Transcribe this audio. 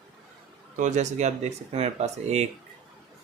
तो जैसे कि आप देख सकते हैं मेरे पास एक।